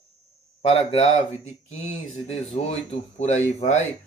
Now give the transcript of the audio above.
Para grave de 15, 18, por aí vai.